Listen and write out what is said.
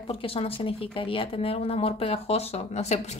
Porque eso no significaría tener un amor pegajoso. No sé por